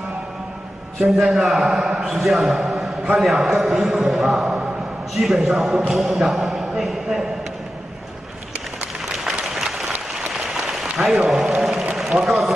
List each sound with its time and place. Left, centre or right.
0.9 s a man's voice: centre
9.1 s applause: centre
11.9 s a sound: centre
12.3 s speech: centre